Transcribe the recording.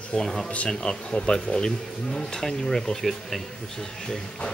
4.5% alcohol by volume. No Tiny Rebel here today, which is a shame.